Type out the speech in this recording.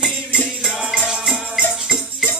Mi vida.